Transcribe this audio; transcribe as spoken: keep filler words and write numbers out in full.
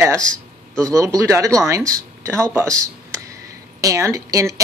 S, those little blue dotted lines to help us. And in